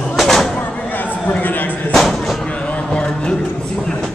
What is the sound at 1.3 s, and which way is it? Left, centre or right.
Speech, left.